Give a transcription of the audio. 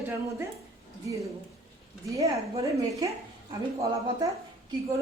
এটার মধ্যে দিয়ে দেবো। দিয়ে একবারে মেখে আমি কলা পাতা কী করে।